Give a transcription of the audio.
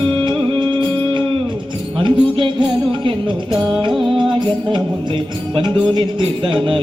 ಅಂದುಗೆ ಘನು ಕೆನ್ನುತ್ತಾ ಎನ್ನ ಮುಂದೆ ಬಂದು ನಿಂತಿದ್ದನಲ್ಲ.